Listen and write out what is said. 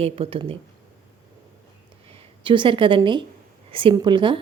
అయిపోతుంది. చూసారు కదండి, సింపుల్గా.